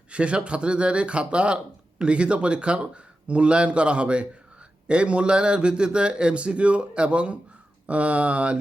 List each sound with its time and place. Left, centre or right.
0.1 s speech: right